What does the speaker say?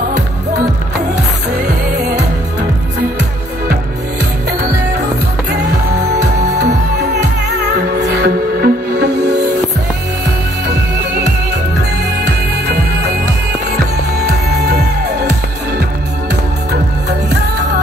What this is, and never forget. Take me there.